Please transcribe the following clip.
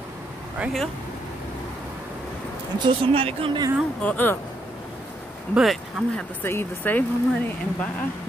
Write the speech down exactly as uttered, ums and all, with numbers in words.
Right here. Until somebody come down or up. But I'm gonna have to say either save my money and buy.